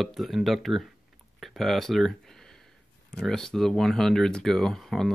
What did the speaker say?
Up the inductor capacitor. The rest of the 100s go on